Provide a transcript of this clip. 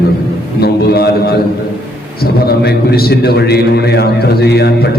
നോമ്പുകാലത്ത് സഭ നമ്മെ കുരിശിന്റെ വഴിയിലൂടെ യാത്ര ചെയ്യാൻ.